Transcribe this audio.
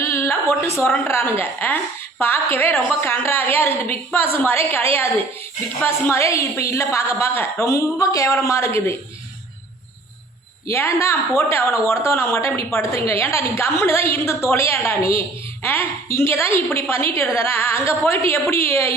எல்லாம் போட்டு சுரண்டுறானுங்க. பார்க்கவே ரொம்ப கன்றாவியாக இருக்குது. பிக் பாஸ் மாதிரியே கிடையாது. பிக் பாஸ் மாதிரியே இப்போ இல்லை. பார்க்க பார்க்க ரொம்ப கேவலமாக இருக்குது. ஏன் தான் போட்டு அவனை ஒருத்தவனை மட்டும் இப்படி படுத்துறீங்களே? ஏன்டா நீ கம்முன்னு தான் இருந்து தொலையாண்டா நீ. இங்கே தான் நீ இப்படி பண்ணிட்டு இருந்தனா அங்கே போயிட்டு எப்படி?